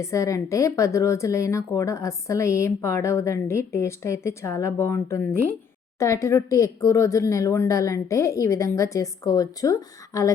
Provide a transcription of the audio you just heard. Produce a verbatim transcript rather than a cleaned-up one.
చేశారంటే పది రోజులైనా కూడా అస్సలు ఏం పాడవదండి. టేస్ట్ అయితే చాలా బాగుంటుంది. తాటి రొట్టి ఎక్కువ రోజులు నిల్వ ఉండాలంటే ఈ విధంగా చేసుకోవచ్చు. అలాగే.